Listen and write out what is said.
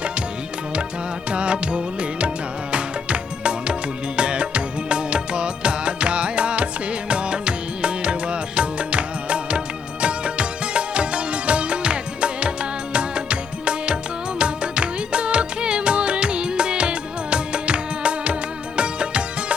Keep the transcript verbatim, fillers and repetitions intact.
এই কথাটা ভোলেন না, মন খুলিয়া কুমো কথা যায় আছে মনের বাসনা। বন্ধু এক বেলা না দেখলে তোমাক দুই চোখে মোর নিন্দে ধরে না।